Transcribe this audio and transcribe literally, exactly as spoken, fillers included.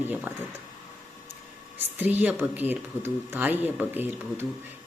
ಸ್ತ್ರೀಯ ಬಗ್ಗೆ ಇರಬಹುದು, ತಾಯಿಯ ಬಗ್ಗೆ ಇರಬಹುದು.